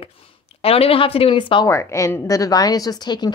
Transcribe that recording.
I don't even have to do any spell work, and the divine is just taking